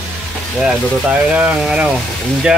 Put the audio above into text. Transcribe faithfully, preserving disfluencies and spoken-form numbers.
Yan, luto tayo ng ano, Indian.